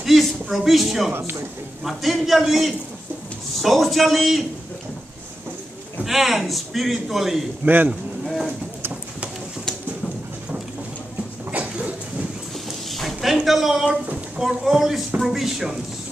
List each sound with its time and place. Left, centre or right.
0.0 s a man's voice: centre
6.0 s a man's voice: centre
7.6 s speech: right
11.5 s a sound: right
12.9 s a sound: centre
14.4 s speech: centre